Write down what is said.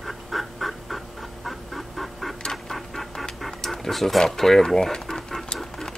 This is not playable.